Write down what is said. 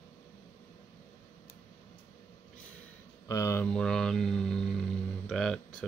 We're on that.